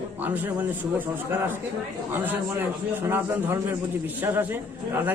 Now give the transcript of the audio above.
মানুষের মনে শুভ সংস্কার আসে, মানুষের মনে সনাতন ধর্মের প্রতি বিশ্বাস আসে। রাধা।